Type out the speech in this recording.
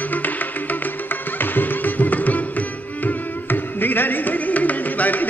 Ni da ni ga ri ni ba ni.